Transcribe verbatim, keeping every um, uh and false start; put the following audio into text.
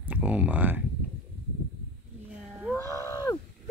Oh my. Yeah. Whoa!